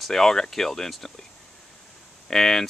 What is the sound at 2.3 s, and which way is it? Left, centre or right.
Speech, centre.